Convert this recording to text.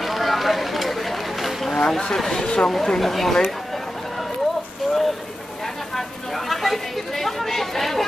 Ja, die zetten ze zo meteen nog wel even.